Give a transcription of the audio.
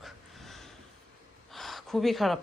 খুবই খারাপ।